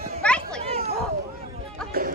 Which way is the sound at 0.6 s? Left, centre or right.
Right.